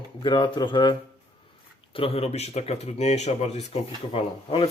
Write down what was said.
Gra trochę robi się taka trudniejsza, bardziej skomplikowana. Ale